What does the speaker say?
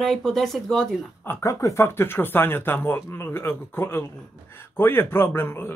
I po 10 godina. A kako je faktičko stanje tamo? Koji je problem?